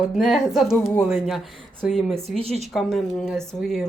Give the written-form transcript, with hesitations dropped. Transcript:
Одне задоволення своїми свічечками, своєю.